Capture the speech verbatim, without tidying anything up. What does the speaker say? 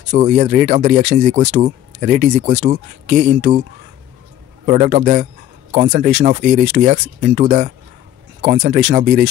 So here rate of the reaction is equals to rate is equals to K into product of the concentration of A raised to X into the concentration of B raised.